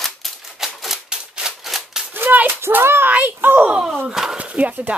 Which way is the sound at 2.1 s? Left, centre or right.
Right.